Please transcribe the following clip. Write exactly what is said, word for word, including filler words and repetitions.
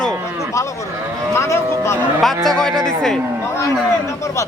খুব ভালো গরু, মানেও খুব ভালো। বাচ্চা কয়টা দিছে? বাবা, এটা তিন নম্বর বাচ্চা।